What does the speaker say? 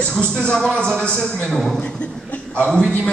Zkuste zavolat za 10 minut a uvidíme,